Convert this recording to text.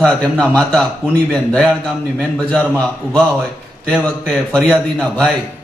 તેમના માતા પુનીબેન દયાળ ગામની મેન બજારમાં ઊભા હોય તે વખતે ફરિયાદીના ભાઈ